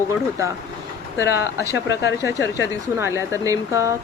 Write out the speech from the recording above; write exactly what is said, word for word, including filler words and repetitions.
अवघड होता. तर अशा प्रकारच्या चर्चा दिसून आल्या. तर नेमका.